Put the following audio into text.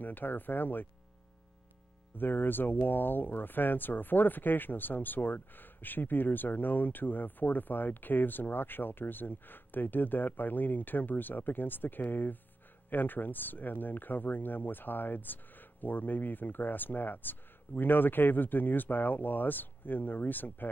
An entire family. There is a wall or a fence or a fortification of some sort. Sheepeaters are known to have fortified caves and rock shelters, and they did that by leaning timbers up against the cave entrance and then covering them with hides or maybe even grass mats. We know the cave has been used by outlaws in the recent past.